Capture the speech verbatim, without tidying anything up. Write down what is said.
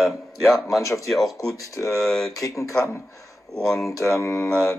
Ja, Mannschaft, die auch gut äh, kicken kann. Und ähm,